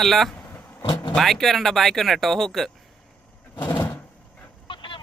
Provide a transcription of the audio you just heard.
അല്ല, ബാക്ക് വരണ്ട, ബാക്ക് വരണ്ട, ടോഹുക്ക്.